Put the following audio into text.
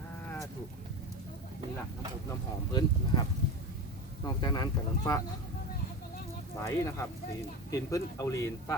ถูก นี่แหละน้ำอบน้ำหอมเพิ่นนะครับ นอกจากนั้นกับน้ำฟ้า ใสนะครับเห็นเพิ่นเอาเหรียญฟ้า